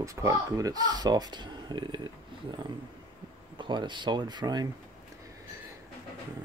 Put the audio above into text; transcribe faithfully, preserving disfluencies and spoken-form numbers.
Looks quite good. It's soft. It's um, quite a solid frame.